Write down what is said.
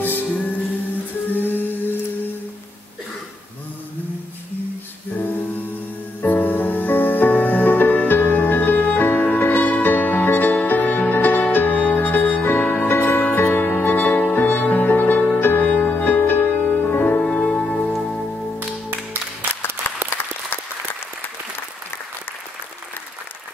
Sviete, маленький свете.